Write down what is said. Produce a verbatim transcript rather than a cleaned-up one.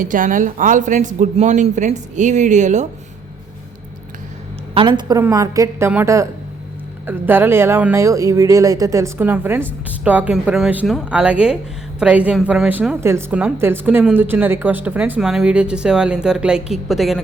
Channel. All friends, good morning friends. ఈ వీడియోలో Anantapuram market టమాటా ధరలు ఎలా ఉన్నాయో ఈ వీడియోలో అయితే తెలుసుకున్నాం friends. Stock information అలాగే ప్రైస్ ఇన్ఫర్మేషను తెలుసుకున్నాం. తెలుసుకునే ముందు చిన్న రిక్వెస్ట్ ఫ్రెండ్స్, మన వీడియో చూసే వాళ్ళు ఇంతవరకు లైక్ ఇవ్వకపోతే కనుక.